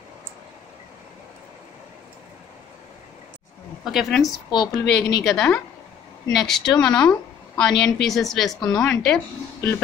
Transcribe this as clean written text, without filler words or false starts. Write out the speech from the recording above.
Okay friends, పోపులు వేగినాయి కదా. Next మనం ఆనియన్ పీసెస్ వేసుకుందాం. అంటే ఉల్లిపాయ.